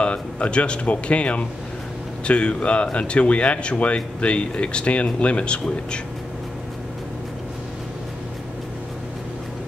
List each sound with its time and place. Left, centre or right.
0.0 s speech: left